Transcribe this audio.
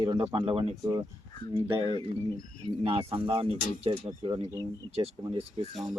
రెండో పంటలో కూడా నీకు నా సందా నీకు ఇచ్చేసినట్లుగా నీకు చేసుకోమని యేసుక్రీస్తు నామములో.